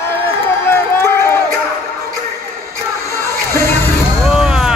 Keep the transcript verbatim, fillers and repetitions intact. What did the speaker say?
Boa!